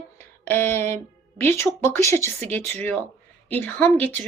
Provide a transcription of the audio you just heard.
birçok bakış açısı getiriyor. İlham getiriyor.